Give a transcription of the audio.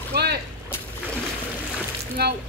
What? No.